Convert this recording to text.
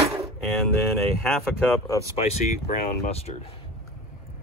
And then a half a cup of spicy brown mustard.